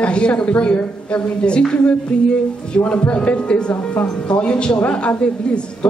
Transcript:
I hear your prayer every day. Si tu veux prier, If you want to pray, appelle tes enfants. Call your children. Va à l'église.